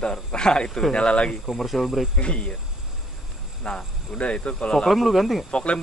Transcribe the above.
Nah, itu nyala lagi. Commercial break. Iya. Nah, udah itu kalau fog lamp lu ganti nggak? Fog lamp.